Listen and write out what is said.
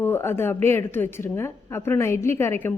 அதை அப்படியே எடுத்து வச்சுருங்க. அப்புறம் நான் இட்லிக்கு அரைக்கும்.